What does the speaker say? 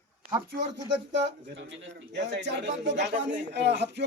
हापशीवर सुद्धा तिथं 4-5 लोक पाणी हापशीवर.